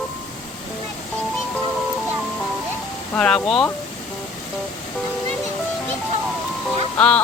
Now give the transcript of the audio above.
뭐라고? 어.